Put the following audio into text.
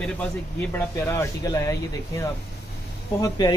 मेरे पास एक ये बड़ा प्यारा आर्टिकल आया है, ये देखें आप, बहुत प्यारी।